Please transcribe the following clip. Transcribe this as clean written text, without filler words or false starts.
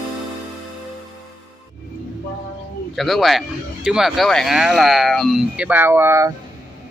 Chào các bạn, trước mặt các bạn là cái bao.